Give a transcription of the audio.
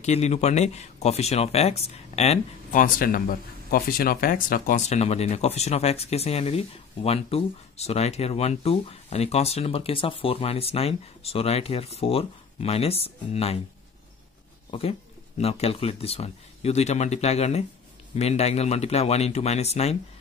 के लिनुपर्ने? Coefficient of x and constant number. Coefficient of x raw constant number लिने। Coefficient of x के छ यहाँनिर? 1 2, so write here 1 2। अनि constant number के छ? 4 minus 9, so write here 4 minus 9. Okay, now calculate this one. यो दुईटा मल्टिप्लाई गर्ने, main diagonal multiply, 1 into minus 9.